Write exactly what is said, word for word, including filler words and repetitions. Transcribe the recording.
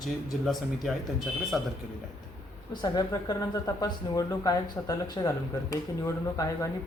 जी जिल्हा समिती आहे त्यांच्याकडे सादर केलेले आहेत. सगळ्या प्रकरणांचा तपास निवडणूक आयोग स्वतः लक्ष घालून करते की निवडणूक आयोग आणि